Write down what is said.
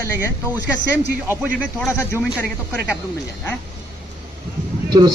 लेंगे तो उसका सेम चीज ऑपोजिट में थोड़ा सा जूम इन करेंगे तो करेक्ट आपको मिल जाएगा, है? चलो।